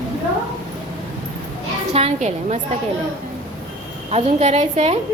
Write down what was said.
छान केलंय, मस्त केलंय. अजून करायचं आहे?